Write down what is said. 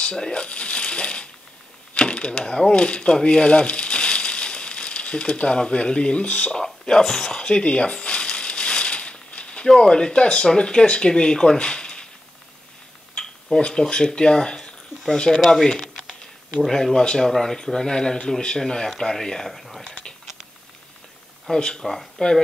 Ja sitten vähän olutta vielä. Sitten täällä on vielä limsaa. Jaffa, City Jaffa. Joo, eli tässä on nyt keskiviikon ostokset ja pääsee ravi urheilua seuraan, niin kyllä näillä nyt luulisi sen ajan pärjäävän ainakin. Hauskaa päivän.